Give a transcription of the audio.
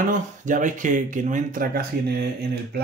Ya veis que no entra casi en el plato.